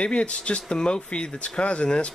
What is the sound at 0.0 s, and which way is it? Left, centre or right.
Speech, left.